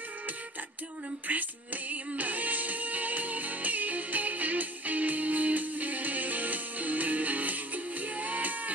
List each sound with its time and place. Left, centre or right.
1.3 s music: right